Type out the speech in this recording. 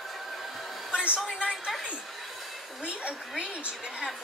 But it's only 9:30. We agreed you could have.